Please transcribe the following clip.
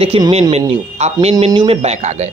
देखिए main menu, आप main menu में बैक आ गए।